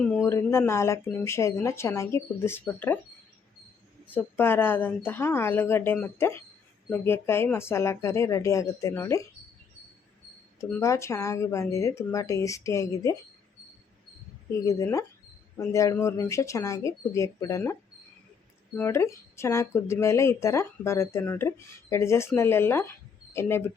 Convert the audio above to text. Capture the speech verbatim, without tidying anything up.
ಮೂರಿಂದ ನಾಲ್ಕು ನಿಮಿಷ ಇದನ್ನು ಚೆನ್ನಾಗಿ ಕುದಿಸ್ಬಿಟ್ರೆ ಸೂಪರಾದಂತಹ ಆಲೂಗಡ್ಡೆ ಮತ್ತು ನುಗ್ಗೆಕಾಯಿ ಮಸಾಲ ಕರಿ ರೆಡಿ ಆಗುತ್ತೆ ನೋಡಿ. ತುಂಬ ಚೆನ್ನಾಗಿ ಬಂದಿದೆ, ತುಂಬ ಟೇಸ್ಟಿಯಾಗಿದೆ. ಈಗ ಇದನ್ನು ಒಂದೆರಡು ಮೂರು ನಿಮಿಷ ಚೆನ್ನಾಗಿ ಕುದಿಯೋಕ್ಕೆ ಬಿಡೋಣ. ನೋಡಿರಿ, ಚೆನ್ನಾಗಿ ಕುದ್ದ ಮೇಲೆ ಈ ಥರ ಬರುತ್ತೆ ನೋಡಿರಿ. ಎಡ್ಜಸ್ಟ್ನಲ್ಲೆಲ್ಲ ಎಣ್ಣೆ ಬಿಟ್ಟು.